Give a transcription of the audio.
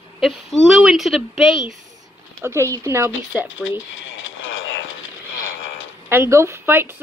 It flew into the base. Okay, you can now be set free. And go fight.